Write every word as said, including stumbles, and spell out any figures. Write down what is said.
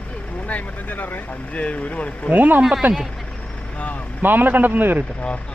മൂന്ന് അമ്പത്തഞ്ച്. അഞ്ച് ഏഴ് ഒരു മണിക്കൂർ. മൂന്ന് അമ്പത്തഞ്ച് മാമലക്കണ്ടത്തുനിന്ന് കയറിയിട്ട്.